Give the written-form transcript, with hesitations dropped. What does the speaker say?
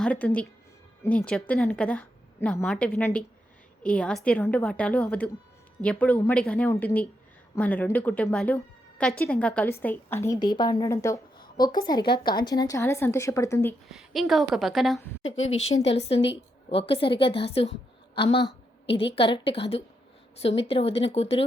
మారుతుంది. నేను చెప్తున్నాను కదా, నా మాట వినండి. ఈ ఆస్తి రెండు వాటాలు అవదు, ఎప్పుడు ఉమ్మడిగానే ఉంటుంది. మన రెండు కుటుంబాలు ఖచ్చితంగా కలుస్తాయి అని దీప అనడంతో ఒక్కసారిగా కాంచన చాలా సంతోషపడుతుంది. ఇంకా ఒక పక్కన విషయం తెలుస్తుంది. ఒక్కసారిగా దాసు, అమ్మా ఇది కరెక్ట్ కాదు, సుమిత్ర వదిన కూతురు.